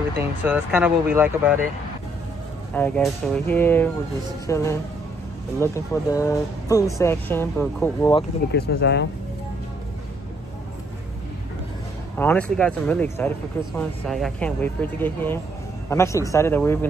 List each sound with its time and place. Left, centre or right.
0.4 s speech: centre
2.7 s speech: centre
8.5 s speech: left
12.2 s speech: centre